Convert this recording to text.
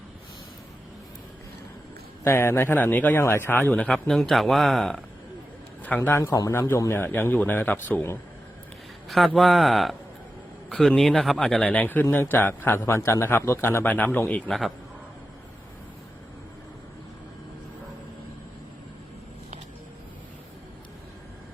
แต่ในขณะนี้ก็ยังไหลช้าอยู่นะครับ เนื่องจากว่า ทางด้านของแม่น้ำยมเนี่ยยังอยู่ในระดับสูง คาดว่า คืนนี้นะครับ อาจจะไหลแรงขึ้นเนื่องจากหาดสะพานจันทร์นะครับลดการระบายน้ำลงอีกนะครับ